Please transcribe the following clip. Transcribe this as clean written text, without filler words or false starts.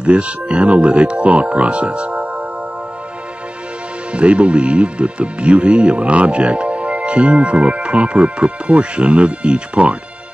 This analytic thought process. They believed that the beauty of an object came from a proper proportion of each part.